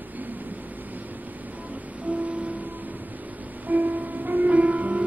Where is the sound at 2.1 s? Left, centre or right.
Right.